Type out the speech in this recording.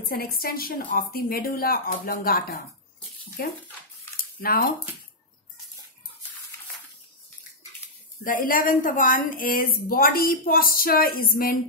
It's an extension of the medulla oblongata. Okay. Now, the 11th one is body posture is maintained.